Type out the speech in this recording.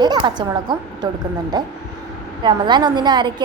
പച്ചമുളകും ഇട്ട് കൊടുക്കുന്നുണ്ട്. റമദാൻ 1-ന് ആരൊക്കെ